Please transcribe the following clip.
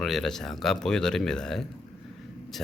오늘 이래 잠깐 보여드립니다.